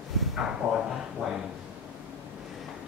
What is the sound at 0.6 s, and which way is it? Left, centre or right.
Speech, right.